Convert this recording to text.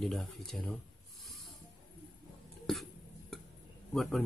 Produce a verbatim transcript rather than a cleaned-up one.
Di Davi Channel. Buat.